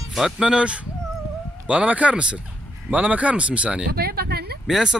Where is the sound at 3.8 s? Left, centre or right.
Right.